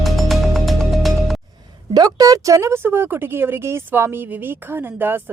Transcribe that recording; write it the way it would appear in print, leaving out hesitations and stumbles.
Doctor Channabasava ಕೊಟಗಿಯವರಿಗೆ Swami Vivekananda.